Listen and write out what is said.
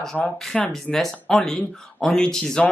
Argent, créer un business en ligne en utilisant